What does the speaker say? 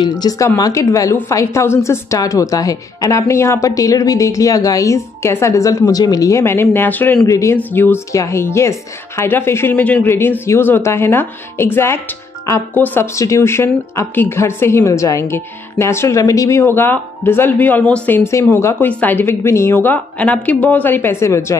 जिसका market value 5000 से start होता है। एंड आपने यहाँ पर टेलर भी देख लिया गाइस, कैसा रिजल्ट मुझे मिली है। मैंने natural ingredients use किया है। Yes, hydra facial में जो इंग्रेडिएंट्स यूज होता है ना, एग्जैक्ट आपको सब्सटीट्यूशन आपकी घर से ही मिल जाएंगे। नेचुरल रेमेडी भी होगा, रिजल्ट भी almost same same होगा, कोई साइड इफेक्ट भी नहीं होगा एंड आपकी बहुत सारी पैसे बच जाएंगे।